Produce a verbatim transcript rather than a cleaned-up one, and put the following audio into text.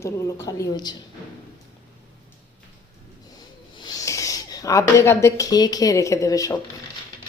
বোতলগুলো খালি হয়েছে, আর্ধেক আর্ধেক খেয়ে খেয়ে রেখে দেবে সব।